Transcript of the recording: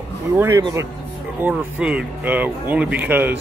We weren't able to order food only because